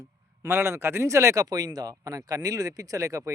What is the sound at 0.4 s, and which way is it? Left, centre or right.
Speech, right.